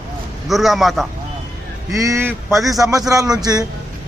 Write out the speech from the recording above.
దుర్గామాత. ఈ 10 సంవత్సరాల నుంచి.